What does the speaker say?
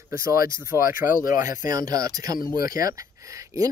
Besides the Firetrail that I have found to come and work out in.